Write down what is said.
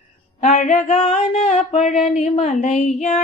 அழகான பழனிமலையாண்டவா.